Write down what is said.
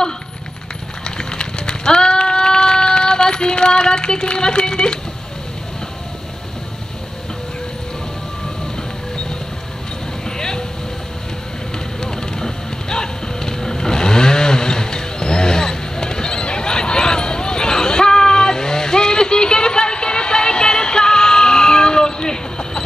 あー、マシンは上がってくれませんでした。さあ、ジェームスいけるかいけるかいけるか。惜しい。